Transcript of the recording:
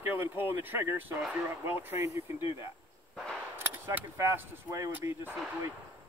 Skill in pulling the trigger, so if you're well trained, you can do that. The second fastest way would be just simply